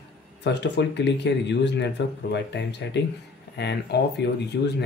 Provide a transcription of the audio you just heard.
First of all, click here use network provide time setting and off your use.